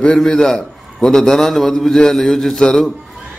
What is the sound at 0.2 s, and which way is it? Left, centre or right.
A man's voice, centre.